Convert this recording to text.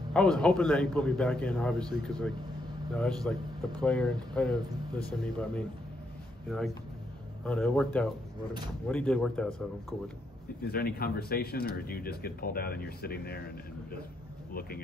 I was hoping that he put me back in, obviously, because, like, you know, that's just like the player and competitiveness in me. But I mean, you know, I don't know, it worked out. What he did worked out, so I'm cool with it. Is there any conversation, or do you just get pulled out and you're sitting there and just looking?